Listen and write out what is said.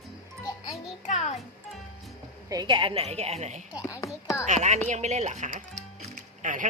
แกะอันนี้ก่อน ไหนแกะอันไหนแกะอันไหน แกะอันนี้ก่อน อ่ะแล้วอันนี้ยังไม่เล่นเหรอคะ ถ้า